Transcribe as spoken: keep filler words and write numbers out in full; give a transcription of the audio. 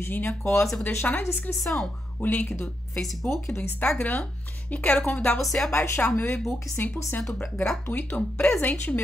Virgínia Costa. Eu vou deixar na descrição o link do Facebook, do Instagram, e quero convidar você a baixar meu e-book cem por cento gratuito, um presente meu.